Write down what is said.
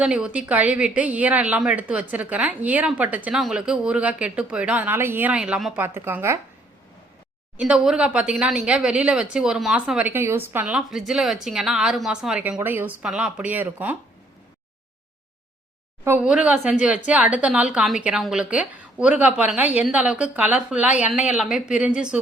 தண்ணி ஊற்றி கழுவிட்டு ஈரம் இல்லாமல் எடுத்து வச்சுருக்கிறேன். ஈரம் பட்டுச்சுன்னா உங்களுக்கு ஊறுகாய் கெட்டு போயிடும். அதனால் ஈரம் இல்லாமல் பார்த்துக்கோங்க. இந்த ஊறுகாய் பார்த்தீங்கன்னா நீங்கள் வெளியில் வச்சு ஒரு மாதம் வரைக்கும் யூஸ் பண்ணலாம். ஃப்ரிட்ஜில் வச்சிங்கன்னா 6 மாதம் வரைக்கும் கூட யூஸ் பண்ணலாம், அப்படியே இருக்கும். இப்போ ஊறுகாய் செஞ்சு வச்சு அடுத்த நாள் காமிக்கிறேன் உங்களுக்கு. ஊறுகாய் பாருங்கள் எந்த அளவுக்கு கலர்ஃபுல்லாக எண்ணெய் எல்லாமே பிரிஞ்சு.